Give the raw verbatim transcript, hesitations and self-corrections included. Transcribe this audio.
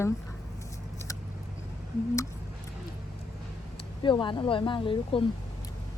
เปรี้ยวหวานอร่อยมากเลยทุกคน